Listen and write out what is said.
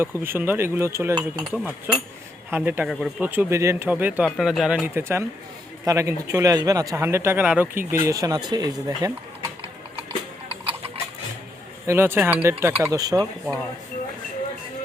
খুবই সুন্দর, এগুলো চলে আসবে কিন্তু মাত্র 100 টাকা করে। প্রচুর ভেরিয়েন্ট হবে, তো আপনারা যারা নিতে চান তারা কিন্তু চলে আসবেন। আচ্ছা, 100 টাকার আরও কি ভেরিয়েশন আছে? এই যে দেখেন, এগুলো হচ্ছে 100 টাকা দর্শক। ওয়াও।